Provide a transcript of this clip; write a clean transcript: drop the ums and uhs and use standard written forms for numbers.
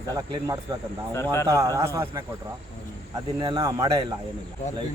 ಇದೆಲ್ಲ ಕ್ಲೀನ್ ಮಾಡಿಸ್ಬೇಕಂತ ಹ್ಞೂ ಅಂತ ಆಶ್ವಾಸನೆ ಕೊಟ್ಟರು. ಅದನ್ನೆಲ್ಲ ಮಾಡೇ ಇಲ್ಲ, ಏನಿಲ್ಲ. ಲೈಟ್.